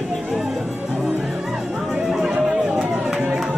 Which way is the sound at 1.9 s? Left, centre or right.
Centre.